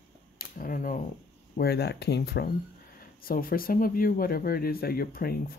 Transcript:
I don't know where that came from. So for some of you, whatever it is that you're praying for,